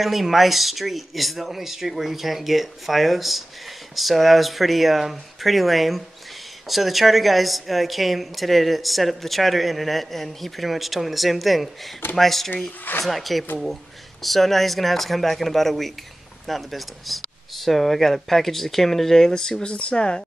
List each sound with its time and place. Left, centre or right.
0.0 s speech: centre
13.0 s speech: centre
19.6 s speech: left